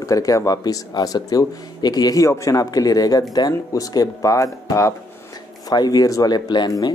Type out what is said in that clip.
करके आप वापस आ सकते हो। एक यही ऑप्शन आपके लिए रहेगा। Then उसके बाद आप 5 इयर्स वाले प्लान में।